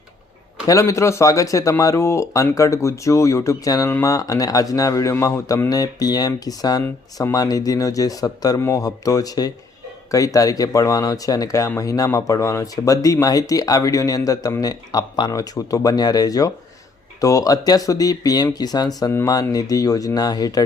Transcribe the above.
Hello મિત્રો, સ્વાગત છે તમારું અનકટ ગુજ્જુ યુટ્યુબ ચેનલમાં અને આજના વિડીયોમાં હું તમને પીએમ કિસાન સન્માન નિધિનો જે 17મો હપ્તો છે, કઈ તારીખે પડવાનો છે અને કયા મહિનામાં પડવાનો છે, બધી માહિતી આ વિડીયોની અંદર તમને આપવાનો છું, તો બન્યા રહેજો. તો અત્યાર સુધી પીએમ કિસાન સન્માન નિધિ યોજના હેઠળ.